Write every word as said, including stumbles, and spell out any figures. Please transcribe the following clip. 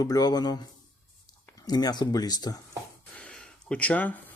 Дубльовано ім'я футболіста. Хоча.